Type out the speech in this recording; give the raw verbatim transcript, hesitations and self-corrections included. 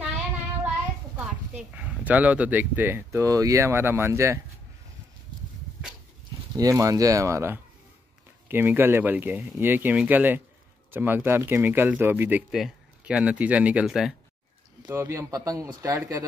नया नया उड़ाए, इसको काटते। चलो तो देखते हैं। तो ये हमारा मांझा है, ये मांझा है हमारा, केमिकल है, बल्कि ये केमिकल है, चमकदार केमिकल। तो अभी देखते हैं क्या नतीजा निकलता है। तो अभी हम पतंग स्टार्ट कर।